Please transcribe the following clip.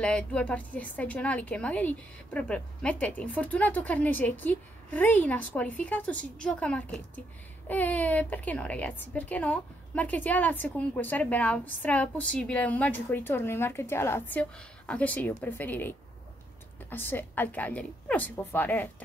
Le due partite stagionali che magari proprio mettete infortunato Carnesecchi, Reina squalificato, si gioca Marchetti. E perché no, ragazzi? Perché no? Marchetti a Lazio comunque sarebbe una strada possibile, un magico ritorno di Marchetti a Lazio, anche se io preferirei al Cagliari, però si può fare.